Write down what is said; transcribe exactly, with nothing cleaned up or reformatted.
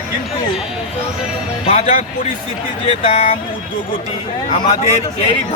কিন্তু বাজার পরিস্থিতি যে দাম ঊর্ধ্বগতি, আমাদের এই।